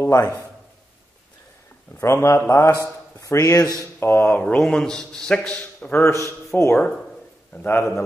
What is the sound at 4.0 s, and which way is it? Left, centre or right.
Speech, left.